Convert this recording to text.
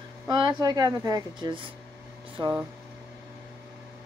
Well, that's what I got in the packages. So.